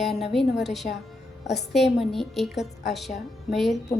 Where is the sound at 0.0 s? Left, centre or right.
Centre.